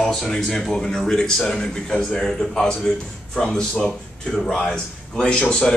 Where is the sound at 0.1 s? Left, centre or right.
Centre.